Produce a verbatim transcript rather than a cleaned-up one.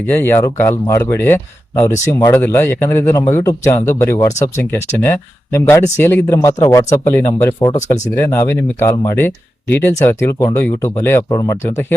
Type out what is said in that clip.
ಯಾರು ಕಾಲ್ ಮಾಡಬೇಡಿ, ನಾವು ರಿಸೀವ್ ಮಾಡೋದಿಲ್ಲ. ಯಾಕಂದ್ರೆ ಇದು ನಮ್ಮ ಯೂಟ್ಯೂಬ್ ಚಾನಲ್ದು ಬರೀ ವಾಟ್ಸಪ್ ಸಂಖ್ಯೆ ಅಷ್ಟೇ. ನಿಮ್ಮ ಗಾಡಿ ಸೇಲಿಗಿದ್ರೆ ಮಾತ್ರ ವಾಟ್ಸಪ್ಪಲ್ಲಿ ನಂಬರಿಗೆ ಫೋಟೋಸ್ ಕಳಿಸಿದ್ರೆ ನಾವೇ ನಿಮಗೆ ಕಾಲ್ ಮಾಡಿ ಡೀಟೇಲ್ಸ್ ಎಲ್ಲ ತಿಳ್ಕೊಂಡು ಯೂಟ್ಯೂಬಲ್ಲಿ ಅಪ್ಲೋಡ್ ಮಾಡ್ತೀವಿ ಅಂತ.